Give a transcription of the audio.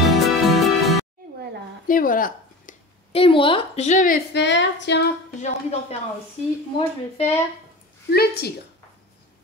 Et voilà. Et voilà. Et moi, je vais faire, tiens, j'ai envie d'en faire un aussi. Moi, je vais faire le tigre.